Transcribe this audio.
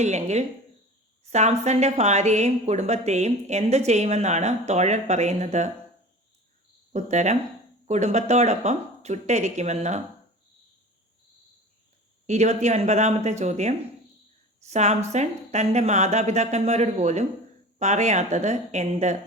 ഇല്ലെങ്കിൽ സാംസന്റെ ഭാര്യയെയും കുടുംബത്തെയും എന്ത് ചെയ്യുമെന്നാണ് തോഴർ പറയുന്നത്? ഉത്തരം: കുടുംബത്തോടൊപ്പം ചുട്ടരിക്കുമെന്ന്. 29-ാമത്തെ ചോദ്യം, സാംസൺ തൻ്റെ മാതാപിതാക്കന്മാരോട് പോലും പറയാത്തത് എന്ത്?